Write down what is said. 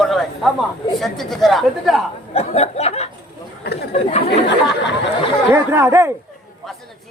ஆமா. செத்துட்டு இருக்கிறா. செத்துட்டா. ஏத்துடா டேய். பசங்க.